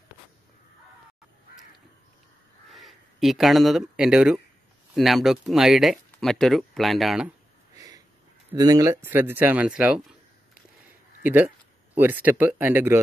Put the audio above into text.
ഈ കാണുന്നതും എന്റെ ഒരു നാംഡോക്മായുടെ മറ്റൊരു പ്ലാന്റാണ്. ഇത് നിങ്ങൾ ശ്രദ്ധിച്ചാൽ മനസ്സിലാവും, ഇത് ഒരു സ്റ്റെപ്പ് അതിന്റെ ഗ്രോത്ത്.